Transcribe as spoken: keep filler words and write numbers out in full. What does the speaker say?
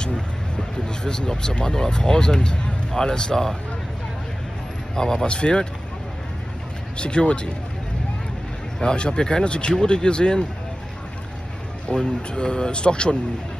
Die nicht wissen, ob sie Mann oder Frau sind. Alles da. Aber was fehlt? Security. Ja, ich habe hier keine Security gesehen. Und äh, ist doch schon.